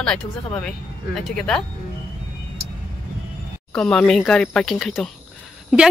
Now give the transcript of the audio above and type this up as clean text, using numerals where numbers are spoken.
Naithokjakha mami. Naithokya da? Ko mami gari parking khai tong. Biyang.